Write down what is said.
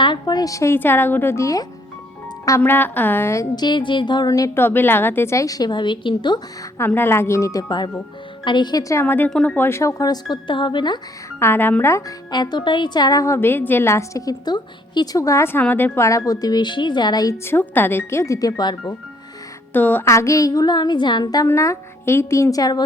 তারপরে সেই চারাগুলো দিয়ে আমরা যে যে ধরনের টবে লাগাতে চাই সেভাবে কিন্তু আমরা লাগিয়ে নিতে পারবো। আর এক্ষেত্রে আমাদের কোনো পয়সাও খরচ করতে হবে না। আর আমরা এতটাই চারা হবে যে লাস্টে কিন্তু কিছু গাছ আমাদের পাড়া প্রতিবেশী যারা ইচ্ছুক তাদেরকেও দিতে পারবো। তো আগে এইগুলো আমি জানতাম না, এই 3-4।